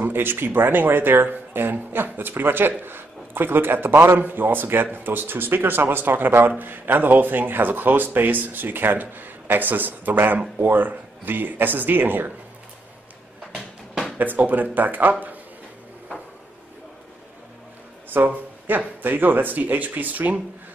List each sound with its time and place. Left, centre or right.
0.0 s speech: right
14.1 s speech: right
18.1 s speech: right